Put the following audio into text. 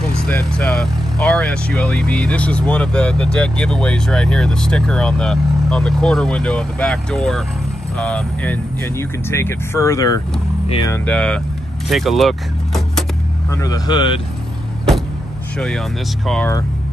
That are SULEV. This is one of the dead giveaways right here, the sticker on the quarter window of the back door, and you can take it further and take a look under the hood. Show you on this car.